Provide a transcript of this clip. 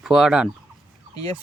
Furadan.